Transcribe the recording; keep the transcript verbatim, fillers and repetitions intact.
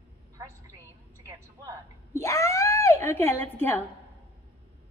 Press clean to get to work. Yay! Okay, let's go.